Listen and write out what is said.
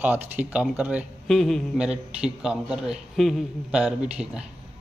हाथ ठीक काम कर रहे, मेरे ठीक काम कर रहे, पैर भी ठीक हैं।